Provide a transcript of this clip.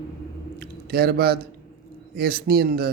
ત્યારબાદ એસની અંદર.